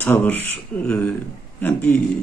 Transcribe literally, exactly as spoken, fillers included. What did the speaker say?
Tavır, e, yani bir.